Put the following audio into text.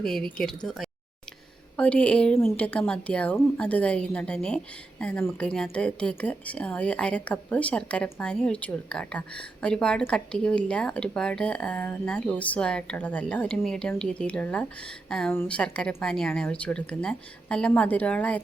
വേവിക്കരുത്. ഒരു 7 മിനിറ്റൊക്കെ മതിയാവും. അത് കഴിയുന്നുടനെ നമുക്കിതിനകത്തേക്ക് ഒരു അര കപ്പ് ശർക്കരപ്പാനി ഒഴിച്ചു കൊടുക്കാം കേട്ടോ. ഒരുപാട് കട്ടിയുമില്ല, ഒരുപാട് എന്നാൽ ലൂസുമായിട്ടുള്ളതല്ല, ഒരു മീഡിയം രീതിയിലുള്ള ശർക്കരപ്പാനിയാണ് ഒഴിച്ചു കൊടുക്കുന്നത്. നല്ല മധുരമുള്ള.